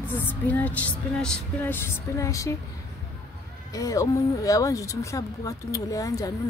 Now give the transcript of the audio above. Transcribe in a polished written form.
Spinach, spinach, spinach, spinach. Omunye uyabona nje ukuthi umhlaba ubukade ungcole kanjani.